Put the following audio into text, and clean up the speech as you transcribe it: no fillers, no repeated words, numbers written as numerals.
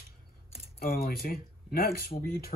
Let me see. Next will be